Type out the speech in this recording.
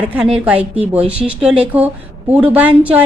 বারখানের কয়েকটি বৈশিষ্ট্য লেখো। পূর্বাঞ্চল।